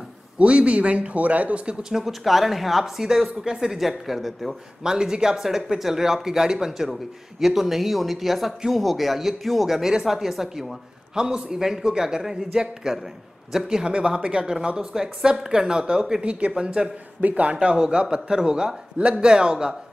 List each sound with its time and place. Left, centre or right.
0.4 s speech: right
1.7 s a man's voice: centre
4.8 s a man's voice: centre
16.5 s speech: centre
17.2 s speech: right; by 19.8 s centre